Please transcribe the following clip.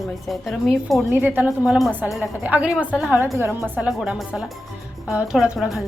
बनवायचं आहे. तर मी फोडणी देताना तुम्हाला मसाले दाखवते. आगरी मसाला, हळद, गरम मसाला, गोडा मसाला थोडा थोडा घालणार.